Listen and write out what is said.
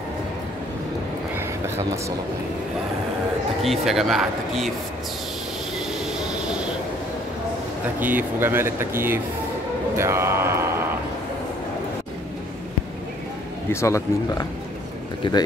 دخلنا الصالة. التكييف يا جماعة، التكييف، التكييف وجمال التكييف. دي صالة اتنين بقى، ده كده.